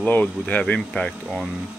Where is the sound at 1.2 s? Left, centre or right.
Centre.